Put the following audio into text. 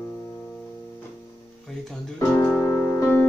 Or you can do.